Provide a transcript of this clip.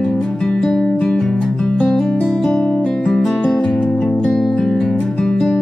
(no speech)